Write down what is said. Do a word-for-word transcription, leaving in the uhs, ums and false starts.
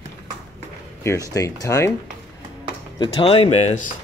Here's the time. The time is